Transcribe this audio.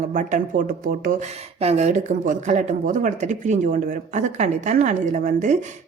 Button போட்டு போட்டு நாங்கள் எடுக்கும் போது கலட்டும் போது வடத்தடி பிரிஞ்சு கொண்டு வரும். அதுக்காண்டி தான் நான் இதில் வந்து